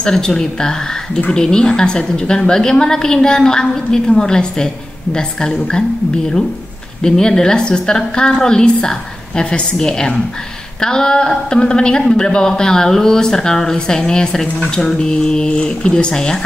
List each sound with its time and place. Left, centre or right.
0.0 s a woman's voice: centre
7.0 s a woman's voice: centre